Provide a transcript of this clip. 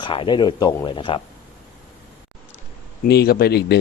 ขายได้โดยตรงเลยนะครับ นี่ก็เป็นอีกหนึ่ง